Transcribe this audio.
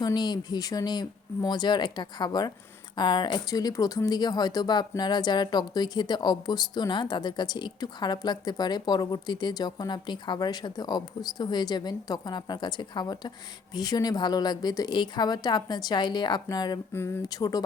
ভীষণই মজার একটা খাবার। আর অ্যাকচুয়ালি প্রথম দিকে হয়তো বা আপনারা যারা টক দই খেতে অভ্যস্ত না তাদের কাছে একটু খারাপ লাগতে পারে, পরবর্তীতে যখন আপনি খাবারের সাথে অভ্যস্ত হয়ে যাবেন তখন আপনার কাছে খাবারটা ভীষণই ভালো লাগবে। তো এই খাবারটা আপনার চাইলে আপনার ছোট।